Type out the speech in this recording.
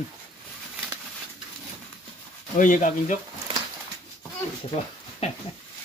Oh, ia ga·akengjok.